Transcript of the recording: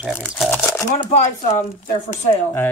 Champions Path. If you want to buy some, they're for sale.